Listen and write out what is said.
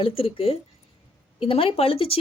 பழுத்திருக்கு. இந்த மாதிரி பழுத்துச்சு.